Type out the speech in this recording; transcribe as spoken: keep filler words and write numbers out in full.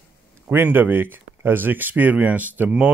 Grindavik has experienced the most.